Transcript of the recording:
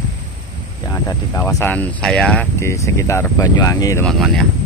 yang ada di kawasan saya di sekitar Banyuwangi teman-teman ya.